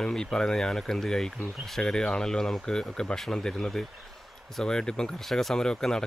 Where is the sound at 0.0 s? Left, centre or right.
Centre.